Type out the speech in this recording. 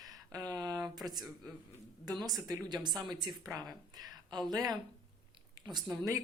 Доносити людям саме ці вправи. Але основний